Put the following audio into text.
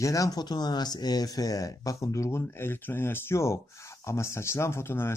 Gelen foton enerjisi EF. Bakın durgun elektron enerjisi yok. Ama saçılan foton enerjisi.